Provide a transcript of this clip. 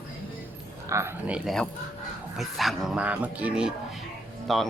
อ่ะนี่แล้ว ไปสั่งมาเมื่อกี้นี้ ตอน